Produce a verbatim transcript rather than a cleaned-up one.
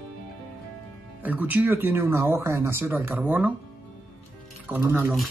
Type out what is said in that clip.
El cuchillo tiene una hoja en acero al carbono con una longitud.